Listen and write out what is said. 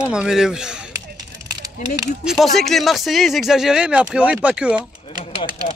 Non mais Mais du coup, je pensais que les Marseillais ils exagéraient, mais a priori pas que. Hein.